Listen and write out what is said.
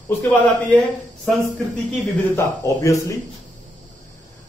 उसके बाद आती है संस्कृति की विविधता, ऑब्वियसली।